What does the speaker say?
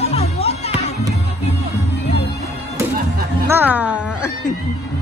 No.